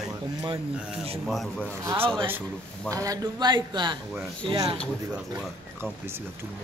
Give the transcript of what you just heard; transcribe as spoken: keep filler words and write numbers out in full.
Oman, toujours. Oman, ouais, avec Sarah Ah ouais. Solo. Oman. À la Dubaï, quoi. Ouais, Yeah. toujours, ouais, grand plaisir à tout le monde.